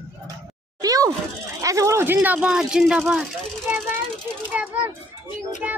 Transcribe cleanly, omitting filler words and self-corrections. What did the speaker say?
PU ऐसे बोलो, जिंदाबाद जिंदाबाद। जिंदाबाद।